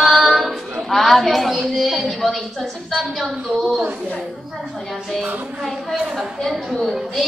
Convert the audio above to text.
안녕하세요. 저희는 이번에 2013년도 성탄 전야제 행사의 사회를 맡은 조은지,